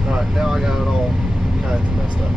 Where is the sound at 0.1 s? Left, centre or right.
Centre.